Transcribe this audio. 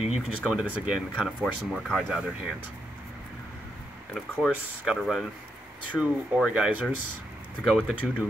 You can just go into this again and kind of force some more cards out of their hand. And of course, got to run 2 Aurageyser to go with the 2 Doom.